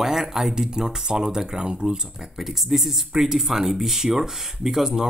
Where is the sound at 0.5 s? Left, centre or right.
Centre.